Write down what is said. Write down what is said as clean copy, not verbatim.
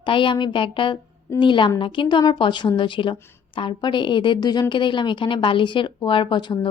তাই আমি ব্যাগটা নিলাম না, কিন্তু আমার পছন্দ ছিল। তারপরে এদের দুজনকে দেখলাম এখানে বালিশের ওয়ার পছন্দ।